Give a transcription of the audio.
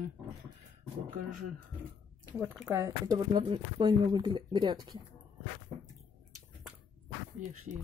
Покажи. Вот какая. Это вот на той новой грядке. Ешь, ешь.